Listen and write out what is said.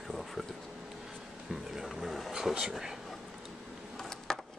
A little further. Maybe I'll move closer.